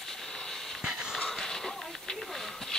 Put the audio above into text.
Oh, I see her.